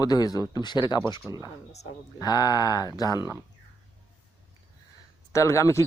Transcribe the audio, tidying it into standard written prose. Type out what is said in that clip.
হয়েছো, তুমি সেরেক আপোষ করলা, হ্যাঁ জাহান্নাম। তাহলে আমি কি?